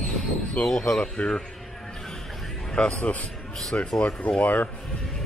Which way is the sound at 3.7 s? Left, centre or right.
Left.